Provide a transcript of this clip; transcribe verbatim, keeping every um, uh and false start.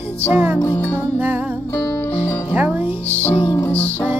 Time they come out, they always seem the same.